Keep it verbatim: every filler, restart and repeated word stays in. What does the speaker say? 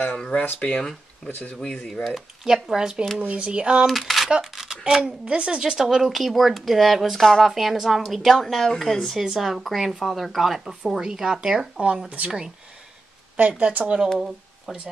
Um, Raspbian, which is Wheezy, right? Yep, Raspbian Wheezy. Um, go, and this is just a little keyboard that was got off Amazon. We don't know because his uh, grandfather got it before he got there, along with the screen. But that's a little, what is that?